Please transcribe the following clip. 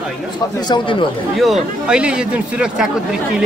26औं दिन हो। यो अहिले यो जुन सुरक्षाको दृष्टिले।